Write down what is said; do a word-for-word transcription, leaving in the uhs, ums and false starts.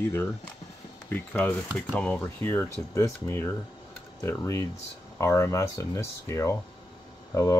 Either, because if we come over here to this meter that reads R M S in this scale, hello.